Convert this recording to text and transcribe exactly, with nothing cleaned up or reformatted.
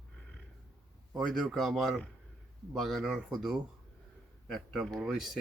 ওই দেখো আমার বাগানের কদু একটা বড় হইছে।